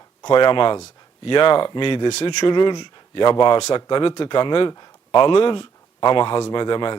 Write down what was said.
Koyamaz. Ya midesi çürür ya bağırsakları tıkanır, alır ama hazmedemez.